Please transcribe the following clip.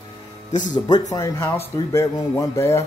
This is a brick frame house, 3 bedroom, 1 bath.